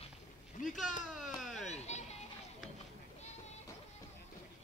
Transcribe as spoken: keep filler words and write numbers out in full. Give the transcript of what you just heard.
にかい。